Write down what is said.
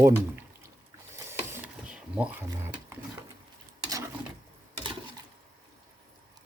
น เหมาะขนาด